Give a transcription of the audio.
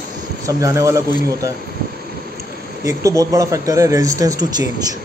समझाने वाला कोई नहीं होता है। एक तो बहुत बड़ा फैक्टर है resistance to change.